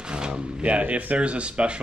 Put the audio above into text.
Yeah, if there's a special